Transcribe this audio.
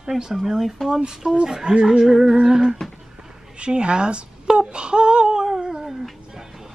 There's some really fun stuff here. She has the power.